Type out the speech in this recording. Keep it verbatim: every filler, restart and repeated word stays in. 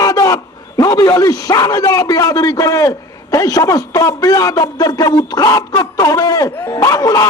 বেয়াদব, নবী আলীর শানে যারা বেয়াদবি করে, এই সমস্ত বেয়াদবদেরকে উৎখাত করতে হবে। বাংলা।